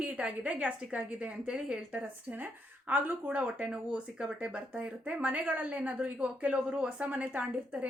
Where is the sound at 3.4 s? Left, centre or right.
Right.